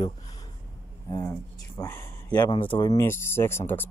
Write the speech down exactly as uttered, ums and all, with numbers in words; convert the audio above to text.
Э, типа, я бы на твоем месте сексом как с.